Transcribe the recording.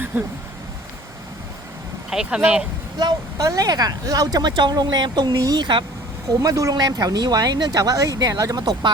ไทยค่ะแม่ เราตอนแรกอ่ะ เราจะมาจองโรงแรมตรงนี้ครับ ผมมาดูโรงแรมแถวนี้ไว้ เนื่องจากว่าเอ้ยเนี่ยเราจะมาตกปลา